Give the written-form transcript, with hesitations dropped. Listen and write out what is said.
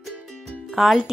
கால்.